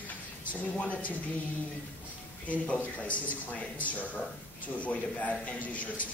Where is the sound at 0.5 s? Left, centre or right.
Left.